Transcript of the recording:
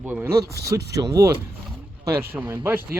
Ну, суть в чому? Вот перший момент. Бачите, я.